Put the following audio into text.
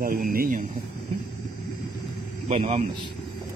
Algún niño, ¿no? Bueno, vámonos.